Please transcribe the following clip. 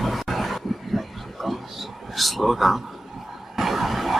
Slow down.